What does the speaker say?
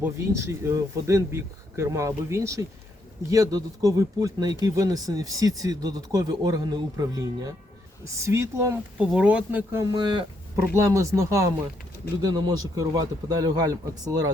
В інший, в один бік керма або в інший. Є додатковий пульт, на який винесені всі ці додаткові органи управління. Світлом, поворотниками, проблеми з ногами. Людина може керувати педалю гальм, акселератор.